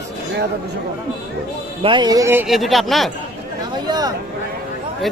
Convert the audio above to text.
ভাই, এই দুটো আপনার? এই।